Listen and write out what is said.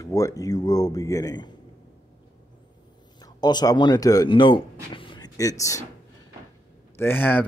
What you will be getting. Also, I wanted to note they have